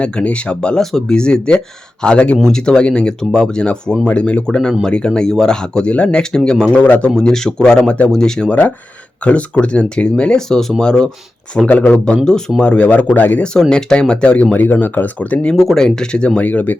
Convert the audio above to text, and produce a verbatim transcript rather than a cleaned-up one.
ಗಣೇಶ ಹಬ್ಬ ಅಲ್ಲ, so busy ಇದ್ದೆ. ಹಾಗಾಗಿ ಮುಂಚಿತವಾಗಿ ನನಗೆ ತುಂಬ ಜನ ಫೋನ್ ಮಾಡಿದ ಮೇಲೂ ಕೂಡ ನಾನು ಮರಿಗಳನ್ನ ಈ ವಾರ ಹಾಕೋದಿಲ್ಲ. ನೆಕ್ಸ್ಟ್ ನಿಮಗೆ ಮಂಗಳವಾರ ಅಥವಾ ಮುಂದಿನ ಶುಕ್ರವಾರ ಮತ್ತು ಮುಂದಿನ ಶನಿವಾರ ಕಳಿಸ್ಕೊಡ್ತೀನಿ ಅಂತ ಹೇಳಿದ ಮೇಲೆ, ಸೊ ಸುಮಾರು ಫೋನ್ ಕಾಲ್ಗಳು ಬಂದು ಸುಮಾರು ವ್ಯವಹಾರ ಕೂಡ ಆಗಿದೆ. So next time ಮತ್ತೆ ಅವರಿಗೆ ಮರಿಗಳನ್ನ ಕಳಿಸ್ಕೊಡ್ತೀನಿ. ನಿಮಗೂ ಕೂಡ ಇಂಟ್ರೆಸ್ಟ್ ಇದೆ ಮರಿಗಳು ಬೇಕು.